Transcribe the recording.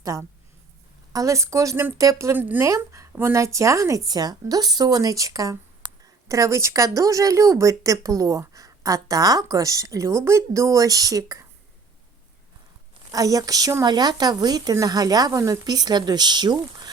Але з кожним теплим днем вона тягнеться до сонечка. Травичка дуже любить тепло, а також любить дощик. А якщо, малята, вийти на галявину після дощу,